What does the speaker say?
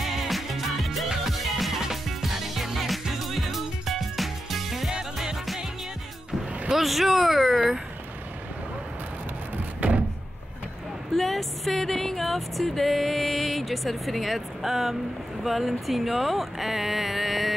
Bonjour! Last fitting of today. Just had a fitting at Valentino and